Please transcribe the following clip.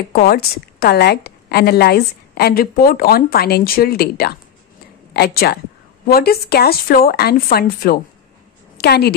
Records, collect, analyze and report on financial data. HR. What is cash flow and fund flow? Candidate.